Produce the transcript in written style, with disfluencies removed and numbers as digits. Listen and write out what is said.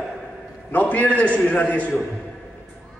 No pierde su irradiación.